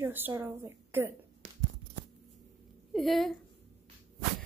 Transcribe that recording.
Start over. Good.